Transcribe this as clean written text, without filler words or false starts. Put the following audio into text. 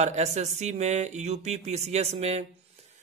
SSC में, UP PCS में।